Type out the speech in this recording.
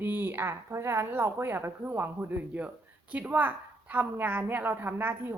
ดีอ่ะเพราะฉะนั้นเราก็อย่าไปพึ่งหวังคนอื่นเยอะ คิดว่าทำงานเนี่ยเราทำหน้าที่